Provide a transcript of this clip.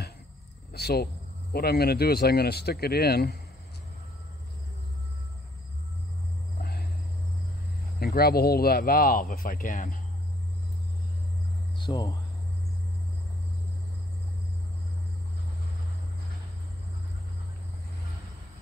So what I'm going to do is I'm going to stick it in and grab a hold of that valve if I can. So.